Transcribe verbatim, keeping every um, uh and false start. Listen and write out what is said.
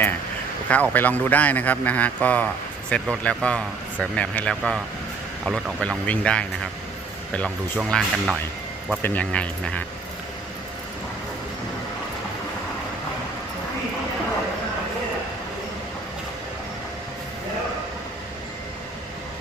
ลูกค้าออกไปลองดูได้นะครับนะฮะก็เซ็ตรถแล้วก็เสริมแหนบให้แล้วก็ เอารถออกไปลองวิ่งได้นะครับ ไปลองดูช่วงล่างกันหน่อยว่าเป็นยังไงนะฮะ